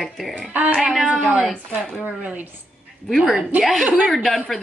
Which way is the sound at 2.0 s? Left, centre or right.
Right.